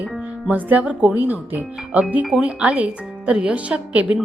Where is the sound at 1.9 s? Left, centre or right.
Right.